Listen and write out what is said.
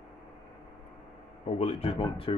Or will it just want to